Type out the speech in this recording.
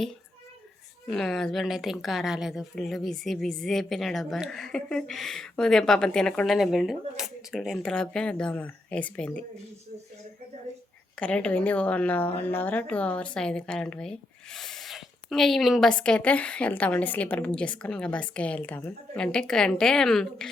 మా హస్బెండ్ అయితే ఇంకా రాలేదు. Full busy busy అయిపోయినాడు అబ్బా. ఉదయం పాపం తినకుండానే పిండు. చూడు ఎంతలోపే దోమ వేసిపోయింది. కరెంట్ పోయింది. 1 hour 2 hours అయింది కరెంట్ పోయి. ఇంకా ఈవినింగ్ బస్కి అయితే వెళ్తామండి. స్లీపర్ బుక్ చేసుకొని ఇంకా బస్కే వెళ్తాము. అంటే.